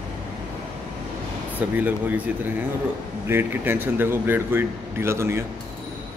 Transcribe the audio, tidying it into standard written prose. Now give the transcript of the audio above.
सभी लगभग इसी तरह हैं। और ब्लेड की टेंशन देखो, ब्लेड कोई ढीला तो नहीं है।